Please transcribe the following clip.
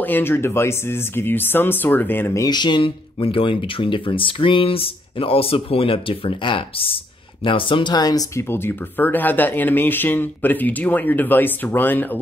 Android devices give you some sort of animation when going between different screens and also pulling up different apps. Now, sometimes people do prefer to have that animation, but if you do want your device to run a